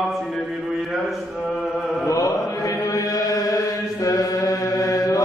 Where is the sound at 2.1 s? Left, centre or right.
Left.